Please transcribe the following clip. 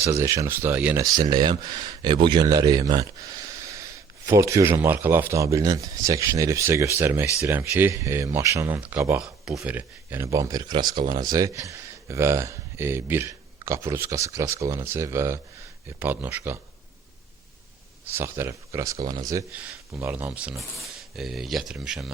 Elşən Usta yenə sizinləyəm. Bu günləri mən Ford Fusion markalı avtomobilinin çəkişini elib sizə göstərmək istəyirəm ki, maşının qabaq buferi, yəni bamper kraskalanacaq və bir qapı ruçkası kraskalanacaq və podnoşka sağ tərəf kraskalanacaq. Bunların hamısını gətirmişəm.